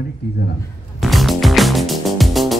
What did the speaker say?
आणि टीजर आला.